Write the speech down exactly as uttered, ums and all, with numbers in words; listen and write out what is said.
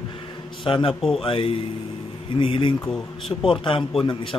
Sana po ay hinihiling ko, suportahan po ng isang